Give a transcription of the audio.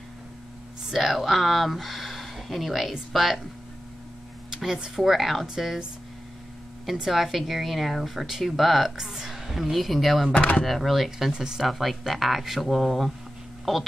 So, anyways, but it's 4 ounces. And so I figure, you know, for $2, I mean, you can go and buy the really expensive stuff like the actual